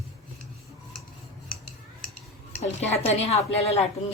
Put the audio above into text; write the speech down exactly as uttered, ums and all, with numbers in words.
हलक्या हाताने हा आपल्याला लाटून.